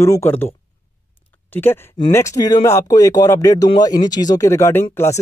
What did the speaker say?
शुरू कर दो, ठीक है। नेक्स्ट वीडियो में आपको एक और अपडेट दूंगा इन्हीं चीज़ों के रिगार्डिंग, क्लासेस।